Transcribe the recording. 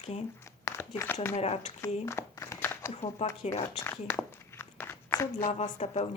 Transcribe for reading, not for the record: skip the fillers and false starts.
Dziewczyny raczki i chłopaki raczki. Co dla Was ta pełnia?